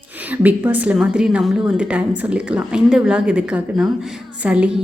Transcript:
Big பாஸில் மாதிரி நம்மளும் வந்து டைம் சொல்லிக்கலாம். இந்த விலாக் எதுக்காகனா, சளி.